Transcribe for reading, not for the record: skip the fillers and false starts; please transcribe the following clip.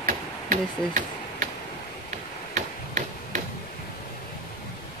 This is